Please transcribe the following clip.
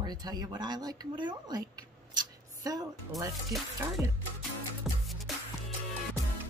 To tell you what I like and what I don't like. So let's get started.